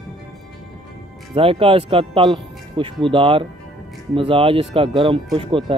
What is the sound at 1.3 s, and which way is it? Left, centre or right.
Speech, right.